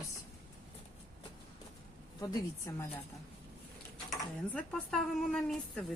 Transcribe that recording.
Ось. Подивіться, малята. Пензлик поставимо на місце.